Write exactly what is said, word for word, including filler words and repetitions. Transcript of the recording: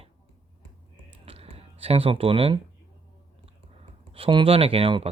생성 또는 송전의 개념을.